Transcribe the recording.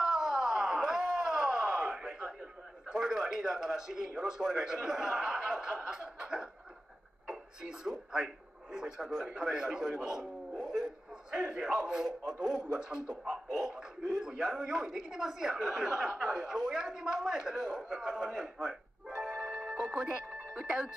それではリーダーから詩吟よろしくお願いします。詩吟する？はい。せっかくカメラが来ております。先生、あ、もう、道具がちゃんと。あ、もうやる用意できてますやん。今日やる気満々やったでしょ。はい。ここで歌う。